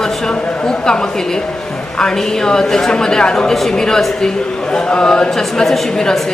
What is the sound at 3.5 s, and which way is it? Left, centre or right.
Speech, centre.